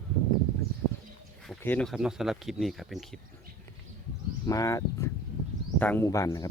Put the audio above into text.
โอเคเนาะครับเนาะสำหรับคลิปนี้ครับเป็นคลิป มา ต่างหมู่บ้านนะครับ